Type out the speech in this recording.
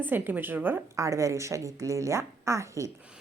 सेंटीमीटरवर आडव्या रेषा घेतलेल्या आहेत.